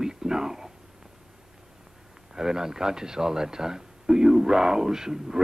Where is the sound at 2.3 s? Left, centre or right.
Centre.